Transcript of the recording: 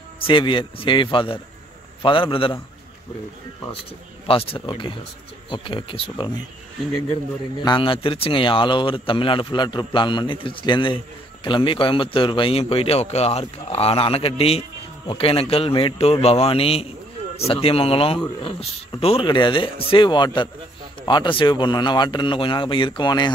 Xavier father பிரதரா? Pastor. Pastor. Okay okay okay, சூப்பருங்க. நீங்கள் எங்கேருந்து வரீங்க? நாங்கள் திருச்சிங்க ஐயா. ஆல் ஓவர் தமிழ்நாடு ஃபுல்லாக ட்ரிப் பிளான் பண்ணி திருச்சிலேருந்து கிளம்பி கோயம்புத்தூர் வரையும் போயிட்டு அணைக்கட்டி, ஒகேனக்கல், மேட்டூர், பவானி, சத்தியமங்கலம். டூர் கிடையாது, save water, water save பண்ணணும். ஏன்னா வாட்டர் இன்னும் கொஞ்ச நாள் அப்புறம் இருக்குமானே.